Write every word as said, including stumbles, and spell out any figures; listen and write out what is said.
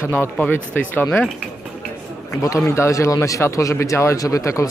Na odpowiedź z tej strony, bo to mi da zielone światło, żeby działać, żeby te call.